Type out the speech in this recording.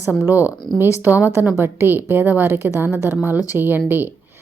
మీ స్తోమతను బట్టి పేదవారికి దాన ధర్మాలు చేయండి.